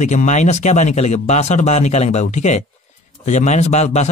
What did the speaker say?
देखिए माइनस क्या बाहर निकालेंगे, 62 बाहर निकालेंगे बाबू, ठीक है। तो जब माइनस 62।